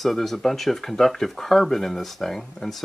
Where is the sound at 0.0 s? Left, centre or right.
Centre.